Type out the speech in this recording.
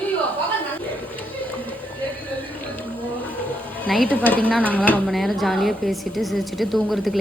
Night பார்த்திங்கன்னா நாங்களாம் ரொம்ப நேரம் ஜாலியாக பேசிட்டு சிரிச்சுட்டு தூங்குறதுக்கு.